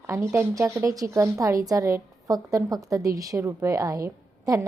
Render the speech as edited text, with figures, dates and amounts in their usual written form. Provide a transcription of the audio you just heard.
आणि त्यांच्याकडे chicken थाळीचा rate फक्त आणि फक्त 150 रुपये आहे. त्यांना.